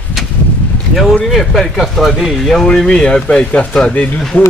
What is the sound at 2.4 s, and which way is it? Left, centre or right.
Speech, centre.